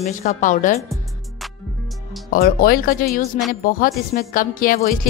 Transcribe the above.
मिर्च का पाउडर। और ऑयल का जो यूज़ मैंने बहुत इसमें कम किया है वो इसलिए।